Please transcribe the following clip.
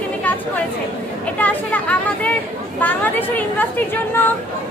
কাজ করেছে। এটা আসলে আমাদের বাংলাদেশের ইন্ডাস্ট্রির জন্য।